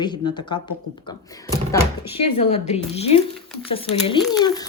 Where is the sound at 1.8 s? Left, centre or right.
Centre.